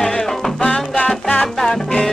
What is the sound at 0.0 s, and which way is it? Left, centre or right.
Music, centre.